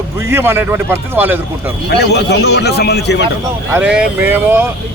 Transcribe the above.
గుయ్యం అనేటువంటి పరిస్థితి వాళ్ళు ఎదుర్కొంటారు. అంటే దొంగ ఓట్లకు సంబంధించి ఏమంటారు? అరే మేము